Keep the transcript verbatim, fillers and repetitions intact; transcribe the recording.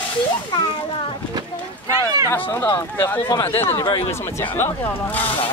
拿拿绳子，在红方便袋子里边有个什么剪子。